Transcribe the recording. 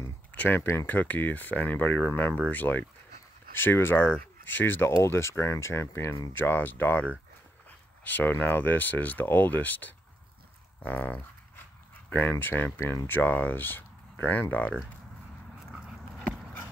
Champion Cookie, if anybody remembers, like, she's the oldest Grand Champion Jaws daughter. So now this is the oldest Grand Champion Jaws granddaughter.